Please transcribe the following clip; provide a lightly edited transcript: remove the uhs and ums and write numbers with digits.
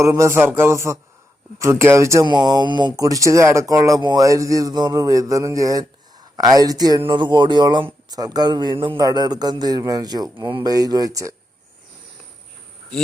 പുറമെ സർക്കാർ പ്രഖ്യാപിച്ച കുടിശ്ശിക അടക്കമുള്ള 3200 വിതരണം ചെയ്യാൻ 1800 കോടിയോളം സർക്കാർ വീണ്ടും കടമെടുക്കാൻ തീരുമാനിച്ചു മുംബൈയിൽ വെച്ച്.